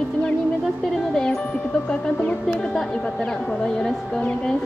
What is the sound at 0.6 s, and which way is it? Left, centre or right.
Speech, centre.